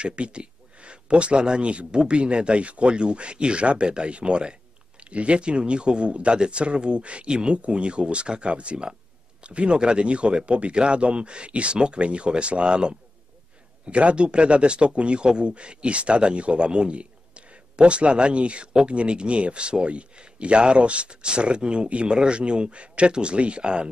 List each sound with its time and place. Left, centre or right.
0.0 s speech: right